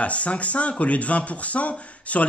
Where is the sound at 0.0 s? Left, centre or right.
Left.